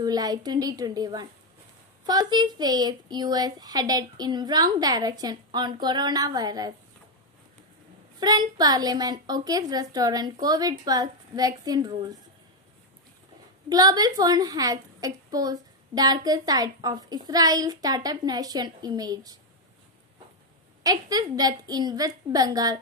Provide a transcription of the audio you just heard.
July 2021. Fauci says US headed in wrong direction on coronavirus. French Parliament okays restaurant COVID pass vaccine rules. Global phone hacks expose darker side of Israel's startup nation image. Excess death in West Bengal.